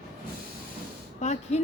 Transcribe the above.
পাখি।